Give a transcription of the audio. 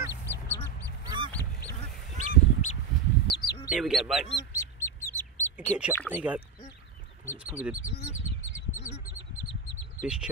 Here we go, mate. Catch up. There you go. That's probably the best.